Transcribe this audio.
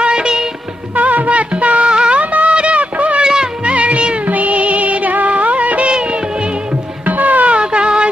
അവർ താമരക്കുളങ്ങളിൽ നീരാടി.